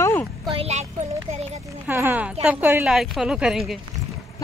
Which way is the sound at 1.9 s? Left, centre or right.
Centre.